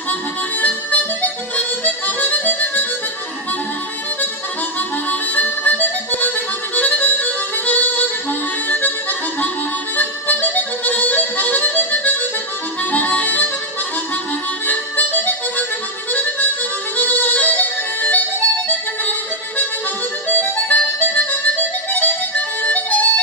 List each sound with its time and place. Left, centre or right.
0.6 s harmonica: left
5.3 s music: left
9.9 s harmonica: left
14.7 s harmonica: left
16.9 s music: left
20.2 s harmonica: left